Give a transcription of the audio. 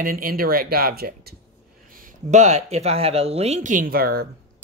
And an indirect object. But if I have a linking verb,